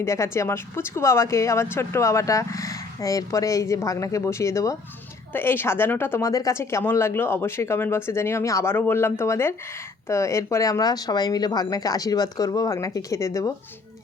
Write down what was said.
দেখাচ্ছি আমার পুচকু বাবাকে, আমার ছোট্ট বাবাটা। এরপরে এই যে ভাগনাকে বসিয়ে দেবো। তো এই সাজানোটা তোমাদের কাছে কেমন লাগলো অবশ্যই কমেন্ট বক্সে জানিও। আমি আবারও বললাম তোমাদের। তো এরপরে আমরা সবাই মিলে ভাগনাকে আশীর্বাদ করব, ভাগনাকে খেতে দেবো।